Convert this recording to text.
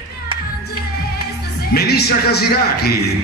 Melissa Casiraghi.